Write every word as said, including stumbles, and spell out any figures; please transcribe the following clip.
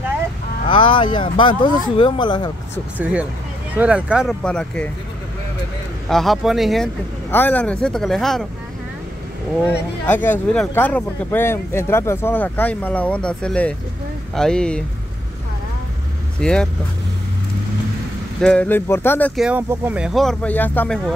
Ah, ya. Va, entonces subimos la, su, su, sube al carro para que... Sí, porque puede venir. Ajá, pone gente. Ah, la receta que le dejaron. Ajá. Oh, hay que subir al carro porque pueden entrar personas acá y mala onda hacerle ahí. Cierto. De, lo importante es que ya va un poco mejor, pues ya está mejor.